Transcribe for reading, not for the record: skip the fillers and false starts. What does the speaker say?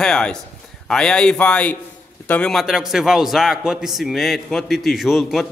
Reais. Aí vai também o material que você vai usar, quanto de cimento, quanto de tijolo, quanto